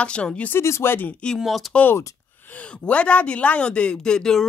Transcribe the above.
Action. You see this wedding, e must hold. Whether the lion dey.